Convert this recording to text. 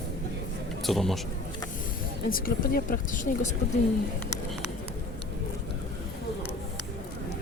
Co to masz? Encyklopedia Praktycznej Gospodyni.